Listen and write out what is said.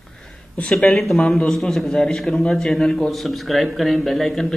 उससे पहले तमाम दोस्तों से गुजारिश करूंगा, चैनल को सब्सक्राइब करें, बेल आइकन।